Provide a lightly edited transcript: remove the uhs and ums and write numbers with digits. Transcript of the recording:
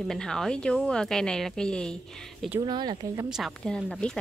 Thì mình hỏi chú cây này là cây gì thì chú nói là cây gấm sọc, cho nên là biết là.